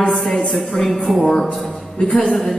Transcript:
States Supreme Court because of the